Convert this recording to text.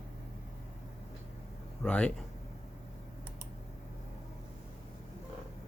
Right.